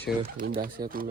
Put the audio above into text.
છે ઈંડા છે. તમને.